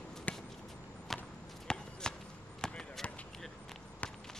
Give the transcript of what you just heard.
8-6. You made that, right? Yeah.